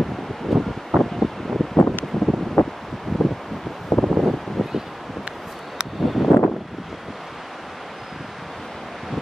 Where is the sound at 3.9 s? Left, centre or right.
Centre.